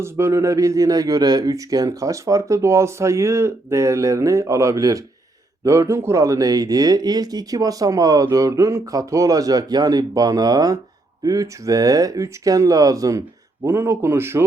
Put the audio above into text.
Bölünebildiğine göre üçgen kaç farklı doğal sayı değerlerini alabilir? 4'ün kuralı neydi? İlk iki basamağı 4'ün katı olacak. Yani bana 3 ve üçgen lazım. Bunun okunuşu.